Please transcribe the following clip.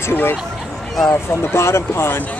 To it from the bottom pond.